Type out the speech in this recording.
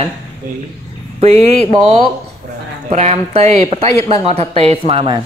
2បូក5 t ប៉ុន្តែយើងដឹងអត់ថា t ស្មើប៉ុន្មាន?